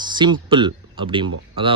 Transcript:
Simple அப்படிம்போம். அதாவது.